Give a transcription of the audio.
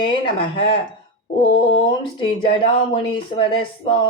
நமக. ஓம் ஸ்ரீ ஜடாமுனீஸ்வர.